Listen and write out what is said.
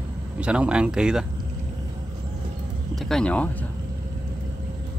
Sao nó không ăn kỳ ta? Chắc cá nhỏ hay sao?